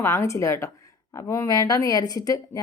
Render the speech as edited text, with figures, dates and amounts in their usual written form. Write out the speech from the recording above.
വാങ്ങിച്ചില്ല കേട്ടോ. അപ്പം വേണ്ടെന്ന് വിചാരിച്ചിട്ട്.